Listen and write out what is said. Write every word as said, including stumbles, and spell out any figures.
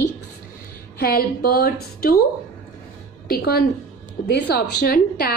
Help birds to, tick on this option.